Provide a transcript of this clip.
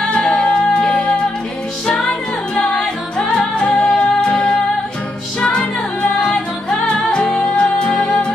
Shine a light on her. Shine a light on her.